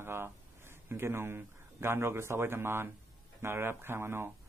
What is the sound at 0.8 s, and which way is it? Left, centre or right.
Speech, right.